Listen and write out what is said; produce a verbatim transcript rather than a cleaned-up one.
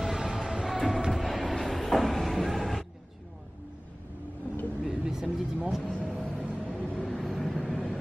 Le, le samedi, dimanche.